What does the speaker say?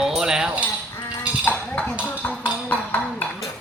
แล้ว แต่พ่อไปฟ้องแล้ว